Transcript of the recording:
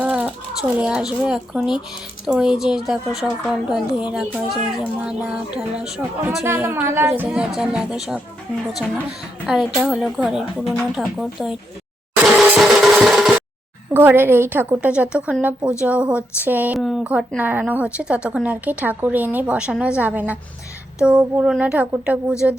চলে আসবে এখনই। তো এই যে দেখো সব ফল টল ধুয়ে রাখা হয়েছে, এই যে মালা টালা সব কিছুই আর কি পুজোতে যা যা লাগে সব গোছানো। আর এটা হলো ঘরের পুরনো ঠাকুর। তো ঘরের এই ঠাকুরটা যতক্ষণ না পুজো হচ্ছে, ঘট নাড়ানো হচ্ছে, ততক্ষণ আর কি ঠাকুর এনে বসানো যাবে না। তো পুরোনো ঠাকুরটা পুজো।